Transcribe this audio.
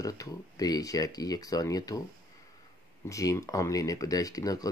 हो, बे अशिया की यकसानियत हो, जीम आमलीन पैदाइश की नकल।